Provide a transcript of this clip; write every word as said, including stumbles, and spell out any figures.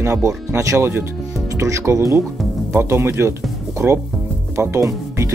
Набор. Сначала идет стручковый лук, потом идет укроп, потом.